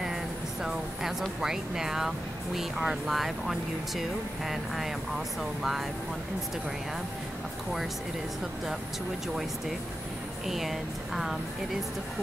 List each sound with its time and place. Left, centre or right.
0.0 s a sound: centre
1.4 s speech: centre
10.4 s speech: centre